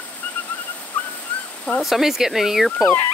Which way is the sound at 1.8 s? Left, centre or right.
Centre.